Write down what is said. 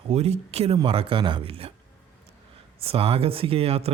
ഒരിക്കലും മറക്കാനാവില്ല. സാഹസിക യാത്ര.